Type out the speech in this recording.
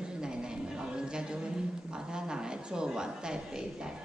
就是奶奶们、老人家就会把它拿来做碗袋、背带。